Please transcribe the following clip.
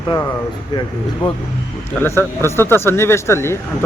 ಅಂತ ಸುದ್ದಿ ಆಗ್ತಿದೆ. ಇರ್ಬೋದು. ಅಲ್ಲ ಸರ್, ಪ್ರಸ್ತುತ ಸನ್ನಿವೇಶದಲ್ಲಿ ಅಂತ.